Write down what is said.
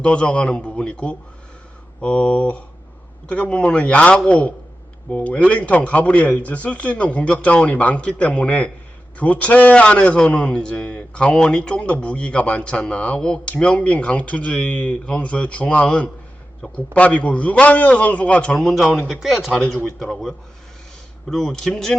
굳어져가는 부분이고, 어떻게 보면은 야고, 뭐 웰링턴, 가브리엘 이제 쓸 수 있는 공격 자원이 많기 때문에 교체 안에서는 이제 강원이 좀 더 무기가 많지 않나 하고, 김영빈, 강투지 선수의 중앙은 국밥이고, 유강현 선수가 젊은 자원인데 꽤 잘해주고 있더라고요. 그리고 김진우